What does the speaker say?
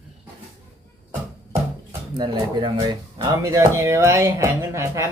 ນັ້ນແຫຼະພີ່ນ້ອງເອີຍ ເອົາ ມີແຕ່ໃຫຍ່ໄວໆ ຫາເງິນຫາຄຳ.